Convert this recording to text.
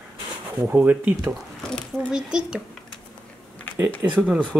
Un juguetito. Un juguetito. Es uno de los